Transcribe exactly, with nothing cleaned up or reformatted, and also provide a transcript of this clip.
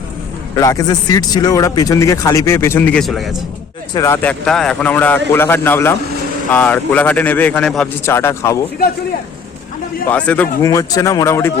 রাকেশের seat ছিল, ওরা পেছন দিকে খালি পেয়ে পেছন দিকে চলে গেছে। হচ্ছে রাত একটা, এখন আমরা কোলাঘাট নামলাম। আর কোলাঘাটে নেবে এখানে ভাবছি চাটা খাবো। বাসে তো ঘুম হচ্ছে না মোটামুটি।